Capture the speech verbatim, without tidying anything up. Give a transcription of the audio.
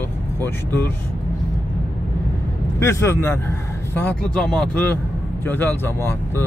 Xoşdur. Bir sözlə, Saatlı cəmaatı gözəl cəmaatdır.